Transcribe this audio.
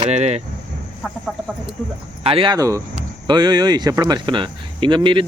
అరే అరే. పట్ట పట్ట పట్ట ఇటు. అది కాదు, ఓయ్ ఓయ్ ఓయ్, చెప్పడం మర్చిపోయినా. ఇంకా మీరు.